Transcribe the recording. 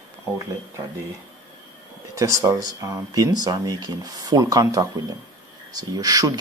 Outlet that the testers pins are making full contact with them. So you should.